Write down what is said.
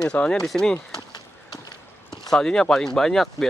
Soalnya di sini saljunya paling banyak.